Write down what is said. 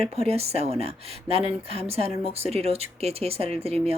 버렸사오나 나는 감사하는 목소리로 주께 제사를 드리며.